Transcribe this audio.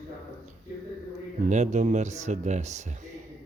Не до Мерседеси.